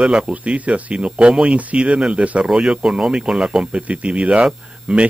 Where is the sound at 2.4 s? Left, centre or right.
Centre.